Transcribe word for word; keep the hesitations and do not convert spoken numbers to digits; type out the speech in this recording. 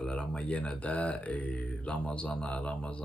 Amma yenə də e, Ramazana, Ramazan.